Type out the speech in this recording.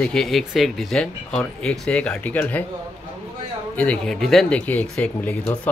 देखिए एक से एक डिज़ाइन और एक से एक आर्टिकल है। ये देखिए डिज़ाइन देखिए एक से एक मिलेगी दोस्तों।